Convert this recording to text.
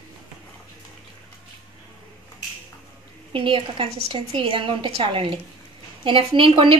పిండి యొక్క కన్సిస్టెన్సీ ఈ విధంగా ఉంటే చాలండి. నేను కొన్ని.